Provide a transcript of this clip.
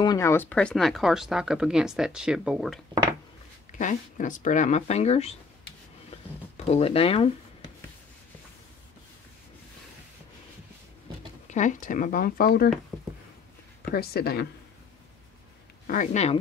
When I was pressing that cardstock up against that chipboard. Okay, I'm going to spread out my fingers, pull it down. Okay, take my bone folder, press it down. All right, now I'm